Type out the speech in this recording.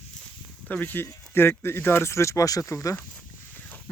Tabii ki gerekli idari süreç başlatıldı.